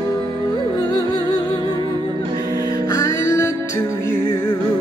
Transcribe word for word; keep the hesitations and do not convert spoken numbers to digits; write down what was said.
I look to you.